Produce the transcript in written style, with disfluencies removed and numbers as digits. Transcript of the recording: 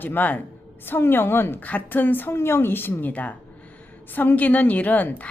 지만 성령은 같은 성령이십니다. 섬기는 일은